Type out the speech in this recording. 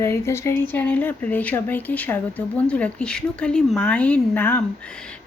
রীতাস diary চ্যানেলে আপনাদের সবাইকে স্বাগত। বন্ধুরা, কৃষ্ণকালী মায়ের নাম।